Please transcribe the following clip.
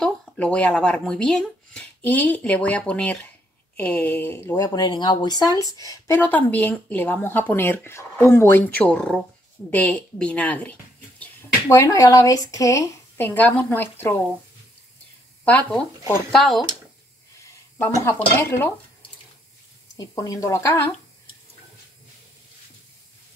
Lo voy a lavar muy bien y le voy a poner, lo voy a poner en agua y sal, pero también le vamos a poner un buen chorro de vinagre. Bueno, y a la vez que tengamos nuestro pato cortado, vamos a ponerlo, ir poniéndolo acá.